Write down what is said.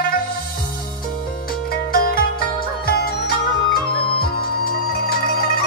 (no speech)